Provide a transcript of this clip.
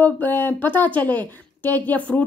पता चले कि ये फ्रूट।